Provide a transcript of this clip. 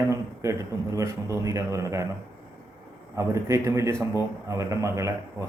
കേട്ടിട്ടും ഒരു വിഷമം തോന്നിയില്ല എന്ന് പറയുന്നത്. കാരണം അവർക്ക് ഏറ്റവും വലിയ സംഭവം അവരുടെ മകളെ.